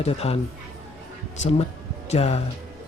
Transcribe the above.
ราชทาน สมัชจา